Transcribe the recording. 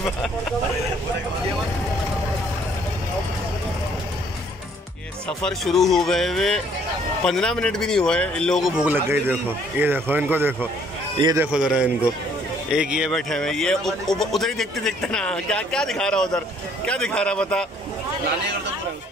ये सफ़र शुरू हो गए हुए 15 मिनट भी नहीं हुए, इन लोगों को भूख लग गई। देखो ये देखो इनको, देखो ये देखो ज़रा इनको, एक ये बैठे हुए, ये उधर ही देखते देखते ना, क्या क्या दिखा रहा उधर, क्या दिखा रहा बता।